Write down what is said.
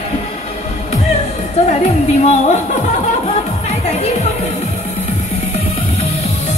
再大啲唔掂喎，大大啲。